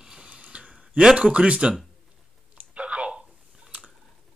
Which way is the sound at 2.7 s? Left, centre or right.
Right.